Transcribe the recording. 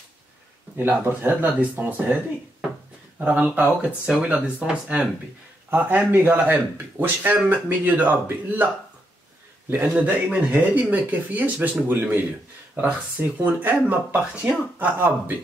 الا عبرت هاد la distance هادي راه غنلقاو كتساوي la distance MB. AM égale MB. واش M milieu de AB؟ لا، لأن دائما هادي ما كافياش باش نقول ال milieu، راه خص يكون M appartient à AB.